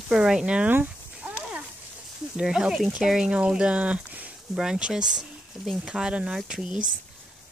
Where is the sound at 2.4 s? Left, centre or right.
Centre; by 4.3 s right.